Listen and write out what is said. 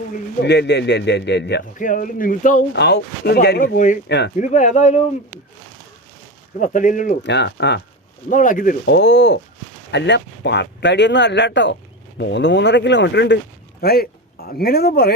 ഇല്ല ഇല്ല ഇല്ല ഇല്ല ഇല്ല ഇല്ല. അതൊക്കെ ആയാലും നിമിത്താവും. ആവും എന്ന് അപ്പൊ അവിടെ വിചാരിക്കും. പോയി. ഇതിപ്പോ ഏതായാലും ഒരു 10 അടിയല്ലേ ഉള്ളൂ. ആ ആ ഒന്നവിടെ ആക്കി തരും. ഓ അല്ല, 10 അടിയൊന്നും അല്ല കേട്ടോ, 3-3.5 കിലോമീറ്റർ ഉണ്ട്. ഏയ്, അങ്ങനെയൊന്നും പറയാ.